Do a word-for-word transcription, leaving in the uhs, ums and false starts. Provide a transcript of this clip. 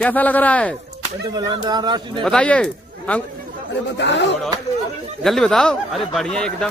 कैसा लग रहा है बताइए, हम जल्दी बताओ। अरे बढ़िया एकदम।